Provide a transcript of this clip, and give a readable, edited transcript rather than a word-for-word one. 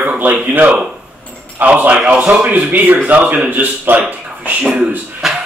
Blake, you know, I was like, I was hoping he would be here because I was gonna just like take off your shoes.